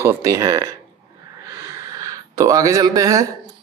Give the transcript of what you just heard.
होते हैं। तो आगे चलते हैं।